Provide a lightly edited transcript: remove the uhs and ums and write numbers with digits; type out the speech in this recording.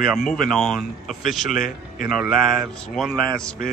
We are moving on officially in our lives. One last spin.